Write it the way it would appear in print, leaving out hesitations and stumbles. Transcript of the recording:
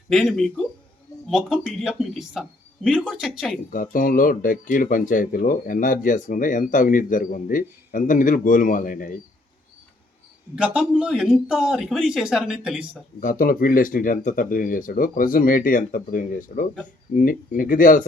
నేను మీకు మొత్తం పీడిఎఫ్ మీకు ఇస్తాను, మీరు కూడా చెక్ చేయండి. గతంలో డక్కిలి పంచాయతీలో ఎన్ఆర్జీఎస్ కింద ఎంత అవినీతి జరిగింది, ఎంత నిధులు గోలుమాలైనాయి? గతంలో ఎంత రికవరీ చేశారనేది తెలియదు సార్. గతంలో ఫీల్డ్ అసిస్టెంట్ ఎంత తప్పిదం చేశాడు, ప్రజెంట్ మేటీ ఎంత తప్పిదం చేశాడు, నిగదియాల.